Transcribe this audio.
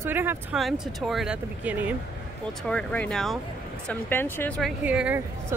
So we don't have time to tour it at the beginning. We'll tour it right now. Some benches right here. So